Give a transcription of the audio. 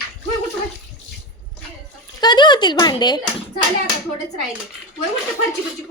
होय, उठ, होय. कधी होतील भांडे? झाले आता, थोडेच राहिले. होय, उठ, फरची फरची.